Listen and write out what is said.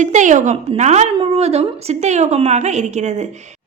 சித்த யோகம் நாள் முழுவதும் சித்த யோகமாக இருக்கிறது.